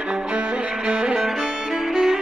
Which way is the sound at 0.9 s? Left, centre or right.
Right.